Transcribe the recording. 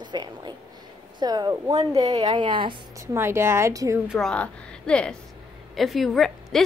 Family. So one day I asked my dad to draw this. This.